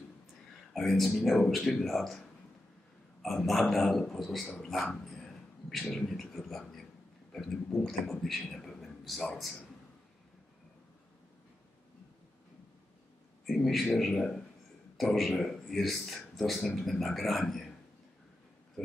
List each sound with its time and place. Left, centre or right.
0.7 s a man's voice: centre
13.5 s a man's voice: centre